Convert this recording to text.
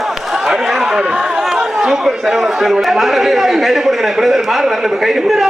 அருமையான மாடு. Super Saravana store மாடு கைது போடுங்க பிரதர். மாடு வரல, கைது.